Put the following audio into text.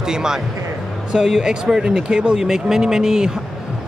HDMI. So you expert in the cable, you make many, many.